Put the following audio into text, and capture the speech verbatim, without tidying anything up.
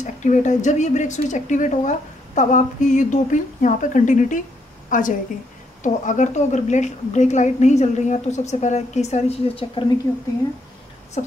Activate है। जब ये break switch activate होगा तब आपकी ये दो पिन यहाँ पे कंटिन्यूटी आ जाएगी। तो अगर तो अगर break brake light नहीं जल रही है तो सबसे पहले कई सारी चीज़ें चेक करने की होती हैं। सबसे।